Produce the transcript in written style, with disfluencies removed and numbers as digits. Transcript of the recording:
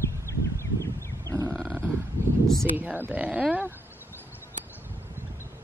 You can see her there.